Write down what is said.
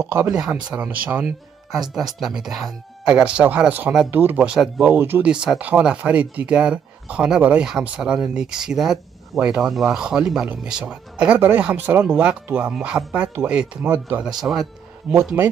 مقابل همسرانشان از دست نمی دهند. اگر شوهر از خانه دور باشد، با وجود صدها نفر دیگر خانه برای همسران نیک سیرت ویران و خالی معلوم می شود. اگر برای همسران وقت و محبت و اعتماد داده شود، مطمئن.